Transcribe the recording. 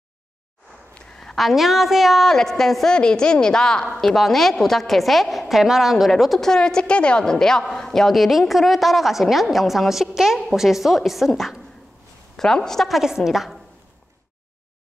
안녕하세요. 렛츠댄스 리지입니다. 이번에 도자캣의 델마라는 노래로 tuto를 찍게 되었는데요. 여기 링크를 따라가시면 영상을 쉽게 보실 수 있습니다. 그럼 시작하겠습니다.